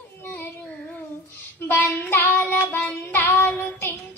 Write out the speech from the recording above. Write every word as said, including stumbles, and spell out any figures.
బంధాల బంధాలు.